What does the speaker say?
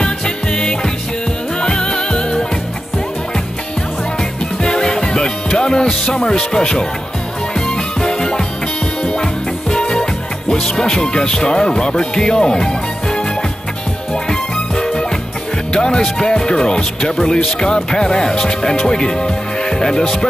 Don't you think you should? The Donna Summer Special. With special guest star Robert Guillaume. Donna's Bad Girls, Debralee Scott, Pat Ast, and Twiggy. And a special